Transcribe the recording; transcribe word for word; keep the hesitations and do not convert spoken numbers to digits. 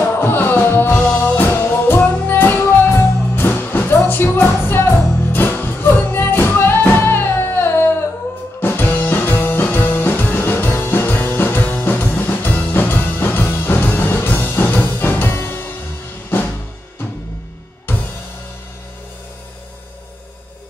Oh, wouldn't anyone? Don't you want seven? Wouldn't anyone?